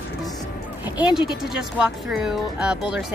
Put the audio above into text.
And you get to just walk through Boulder